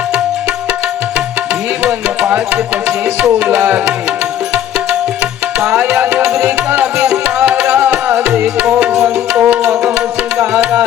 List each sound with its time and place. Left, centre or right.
1.8 s music: right
5.8 s music: right
8.9 s music: centre